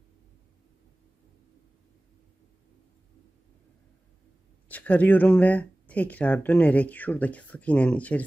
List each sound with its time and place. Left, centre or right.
4.6 s speech: centre